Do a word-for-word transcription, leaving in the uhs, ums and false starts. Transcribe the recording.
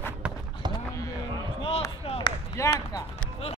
Grande! Nostra! Bianca!